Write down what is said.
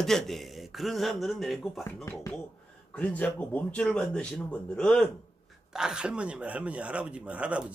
받아야 돼. 그런 사람들은 내림굿 받는 거고, 그런 자꾸 몸주를 받으시는 분들은 딱 할머니면 할머니, 할아버지면 할아버지.